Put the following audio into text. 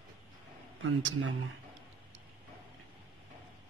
पंचनामा।